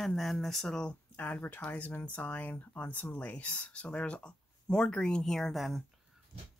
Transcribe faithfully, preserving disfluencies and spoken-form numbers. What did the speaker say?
And then this little advertisement sign on some lace. So there's more green here than